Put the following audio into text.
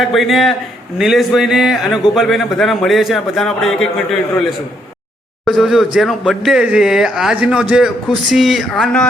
ભાઈને, નિલેશભાઈને અને ગોપાલભાઈને બધાને મળીએ છીએ અને બધાને આપણે એક એક મિનિટ ઇન્ટ્રો લેશું. જોજો, જેનો બર્થડે છે આજનો, જે ખુશી, આનંદ.